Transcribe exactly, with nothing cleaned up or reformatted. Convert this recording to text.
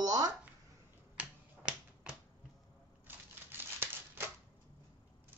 Lot.